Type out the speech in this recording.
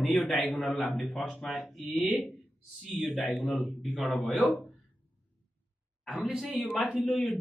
यो diagonal हामीले फर्स्टमा AC यो diagonal विकर्ण भयो। हामीले चाहिँ यो माथिल्लो यो।